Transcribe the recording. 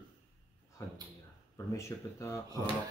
Hallelujah. परमेश्वर पिता, आप।